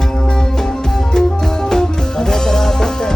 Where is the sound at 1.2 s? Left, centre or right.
Left.